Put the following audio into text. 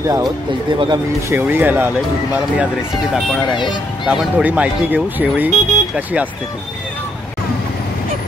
आहोत. तर इथे बघा, मी शेवळी घ्यायला आलो आहे. ती तुम्हाला मी आज रेसिपी दाखवणार आहे. तर आपण थोडी माहिती घेऊ शेवळी कशी असते ती.